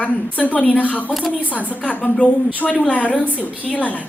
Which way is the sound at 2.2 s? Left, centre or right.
Left.